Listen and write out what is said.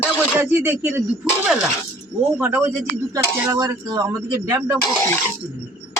বসে আছি দেখি দুপুরবেলা ও ঘন্টা বসে আছি, দুটা চেলা আমাদেরকে ড্যাম ড্যাম করছে।